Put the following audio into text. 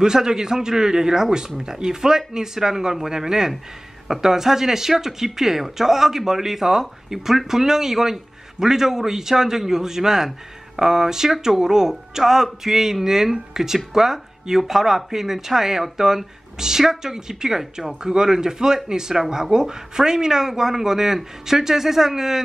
묘사적인 성질을 얘기를 하고 있습니다. 이 flatness라는 건 뭐냐면은 어떤 사진의 시각적 깊이예요. 저기 멀리서 분명히 이거는 물리적으로 2차원적인 요소지만 시각적으로 저 뒤에 있는 그 집과 이 바로 앞에 있는 차에 어떤 시각적인 깊이가 있죠. 그거를 이제 flatness라고 하고, 프레임이라고 하는 거는 실제 세상은